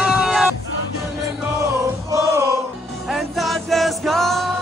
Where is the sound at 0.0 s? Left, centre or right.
Centre.